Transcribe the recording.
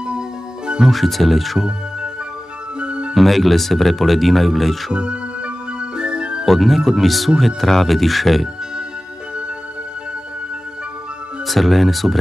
Mušice leču, megle se vre po ledinaju leču, od nekod mi suhe trave diše. Crlene su.